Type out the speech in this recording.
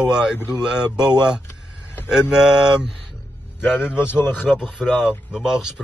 Ik bedoel Boa. En ja, dit was wel een grappig verhaal. Normaal gesproken.